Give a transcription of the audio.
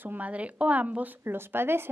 Su madre o ambos los padecen.